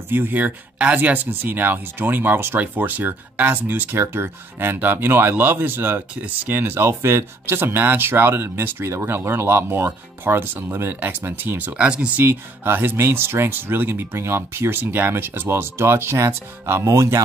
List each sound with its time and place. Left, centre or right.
0.1 s speech: right
12.2 s speech: right
16.8 s speech: right